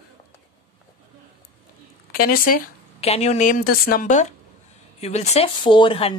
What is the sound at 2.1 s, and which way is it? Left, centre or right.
Speech, left.